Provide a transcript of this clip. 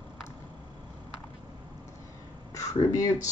Tribute